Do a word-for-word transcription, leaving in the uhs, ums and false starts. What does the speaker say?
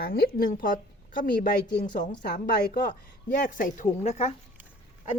างนิดนึงพอเขามีใบจริงสองสามใบก็แยกใส่ถุงนะคะ อัน